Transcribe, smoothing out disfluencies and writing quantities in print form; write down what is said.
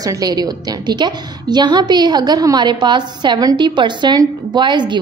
ले रहे होते हैं, ठीक है। यहाँ पे अगर हमारे पास 70% बॉयज़।